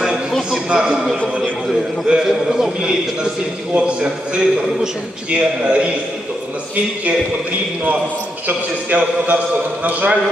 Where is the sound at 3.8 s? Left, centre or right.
Right.